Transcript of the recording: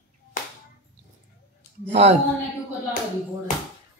हाँ। क्यूकर लाग रही बोर्ड?